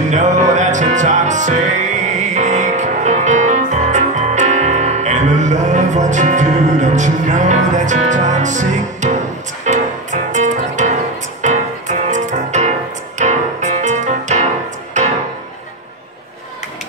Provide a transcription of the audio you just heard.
Know that you're toxic. And I love what you do, don't you know that you're toxic?